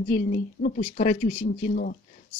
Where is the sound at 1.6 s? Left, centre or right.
Left.